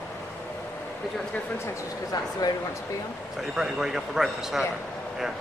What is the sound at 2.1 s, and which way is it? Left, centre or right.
Speech, left.